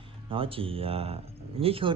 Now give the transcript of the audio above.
Nó chỉ nhích hơn.